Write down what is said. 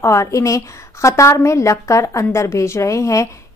और इन्हें कतार में लगकर अंदर भेज रहे हैं।